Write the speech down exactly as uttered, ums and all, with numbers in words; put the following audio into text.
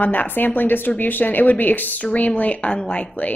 On that sampling distribution, it would be extremely unlikely.